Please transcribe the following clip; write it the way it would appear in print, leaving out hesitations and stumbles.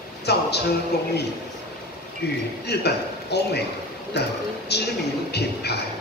造车工艺，与日本、欧美等知名品牌。